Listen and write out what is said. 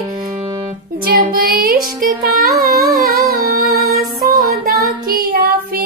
जब इश्क का सौदा किया।